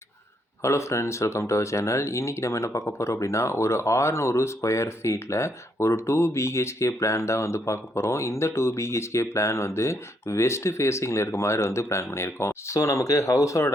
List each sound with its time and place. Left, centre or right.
0.6 s speech: left